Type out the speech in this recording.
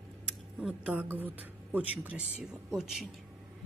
Вот так вот. Очень красиво, очень.